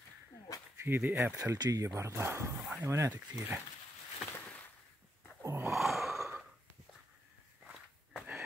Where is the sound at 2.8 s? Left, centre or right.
Right.